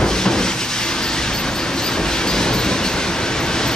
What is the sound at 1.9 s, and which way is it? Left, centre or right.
Train, centre.